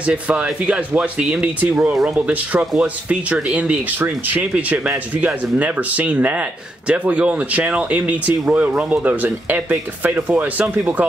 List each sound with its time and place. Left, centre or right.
0.0 s speech: centre